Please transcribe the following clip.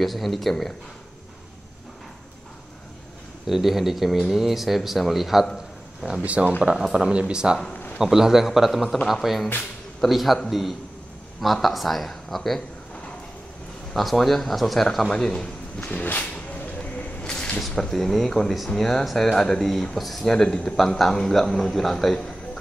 Biasa handycam ya. Jadi di handycam ini saya bisa melihat, ya, bisa bisa memperlihatkan kepada teman-teman apa yang terlihat di mata saya. Oke. Langsung aja, langsung saya rekam aja nih di sini. Jadi seperti ini kondisinya, saya ada di posisinya ada di depan tangga menuju lantai.